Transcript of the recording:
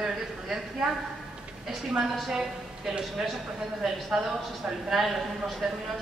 De prudencia, estimándose que los ingresos procedentes del Estado se establecerán en los mismos términos.